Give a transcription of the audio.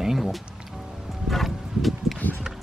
Angle.